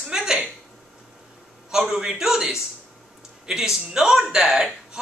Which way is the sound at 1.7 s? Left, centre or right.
Centre.